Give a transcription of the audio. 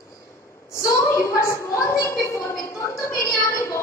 So you are small thing before me. तुम तो मेरे आगे।